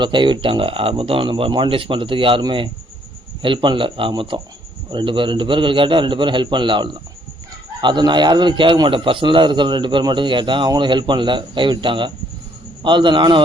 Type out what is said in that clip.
கைவிட்டாங்க. அது மொத்தம் நம்ம மானிட்டைஸ் பண்ணுறதுக்கு யாருமே ஹெல்ப் பண்ணல. மொத்தம் ரெண்டு பேர்கள் கேட்டால் ரெண்டு பேரும் ஹெல்ப் பண்ணல, அவ்வளோதான். அதை நான் யாருக்கும் கேட்க மாட்டேன். பர்சனலாக இருக்கிற ரெண்டு பேர் மட்டும் கேட்டேன், அவங்களும் ஹெல்ப் பண்ணல, கைவிட்டாங்க, அவ்வளோதான். நானும்.